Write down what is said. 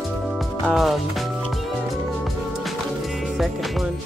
This is the second one.